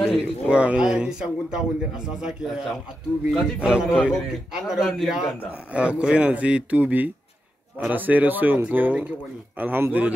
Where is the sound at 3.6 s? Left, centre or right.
Centre.